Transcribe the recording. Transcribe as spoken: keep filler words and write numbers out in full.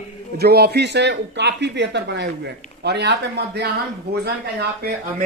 जो ऑफिस है वो काफी बेहतर बनाए हुए हैं। और यहाँ पे मध्याह्न भोजन का यहाँ पे।